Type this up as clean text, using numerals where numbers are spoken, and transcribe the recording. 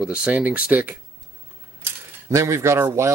With a sanding stick. And then we've got our